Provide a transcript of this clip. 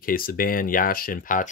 Subban, Yashin,